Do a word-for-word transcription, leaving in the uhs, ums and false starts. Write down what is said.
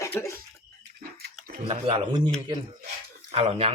Nap alo ngunyi kin alo nyang.